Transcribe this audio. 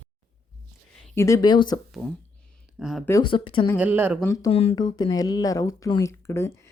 ಇದು ಬೇವು ಸೊಪ್ಪು. ಬೇವು ಸೊಪ್ಪು ಚೆನ್ನಾಗಿ ಎಲ್ಲರ ಗೊಂತು ಉಂಡು, ಪಿನ್ನ ಎಲ್ಲರ ಉತ್ಲು ಇಕ್ಕಡು.